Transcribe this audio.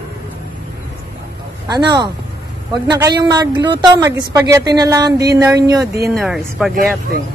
Ano? Wag na kayong magluto, mag-spaghetti na lang ang dinner nyo. Dinner, spaghetti.